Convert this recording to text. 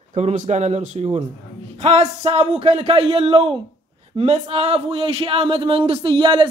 ክብር ምስጋና ለእርሱ ይሁን። ሐሳቡ ከልካይ የለውም። መጽሐፉ የ1000 ዓመት መንግስት እያለ